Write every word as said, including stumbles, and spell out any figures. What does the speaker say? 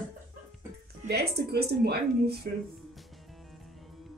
Wer ist der größte Morgenmuffel?